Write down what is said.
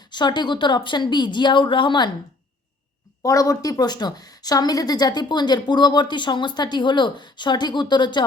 সঠিক উত্তর option B, Ziaur Rahman. পরবর্তী প্রশ্ন, সম্মিলিত জাতিপুঞ্জের পূর্ববর্তী সংস্থাটি হলো? সঠিক উত্তর হচ্ছে